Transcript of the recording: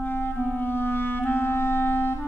(no speech)